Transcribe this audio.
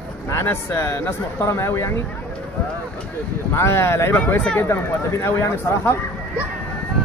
معاه ناس محترمه قوي يعني، ومعاه لعيبة كويسة جدا ومؤدبين قوي يعني بصراحة.